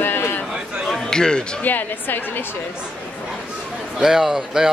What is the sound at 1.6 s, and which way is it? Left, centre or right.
Speech, left.